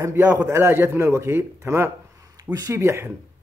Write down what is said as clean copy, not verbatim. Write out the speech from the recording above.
بياخذ علاجات من الوكيل، تمام، وشي بيحن.